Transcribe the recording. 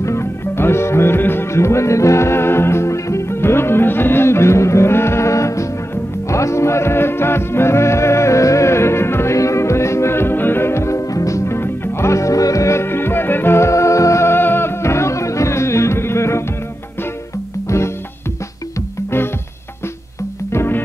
ኣስመረት ወለላ ፍቕሪ ዝብርበራ። ኣስመረት፣ ኣስመረት ናይ ልበይ መቐረት። ኣስመረት ወለላ ፍቕሪ ዝብርበራ።